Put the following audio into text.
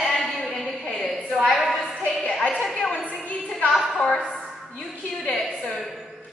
And you indicated. So I would just take it. I took it when Sinke took off course. You cued it, so.